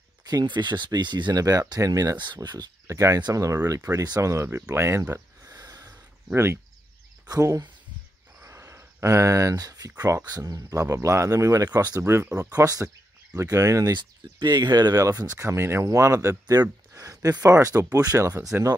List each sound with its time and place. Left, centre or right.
0.2 s speech: right
2.1 s speech: right
2.9 s speech: right
5.1 s a sound: right
6.3 s speech: right
7.2 s speech: right
8.4 s speech: right
12.0 s speech: right
12.4 s speech: right
13.9 s speech: right
15.8 s speech: right